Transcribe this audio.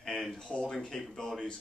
and holding capabilities.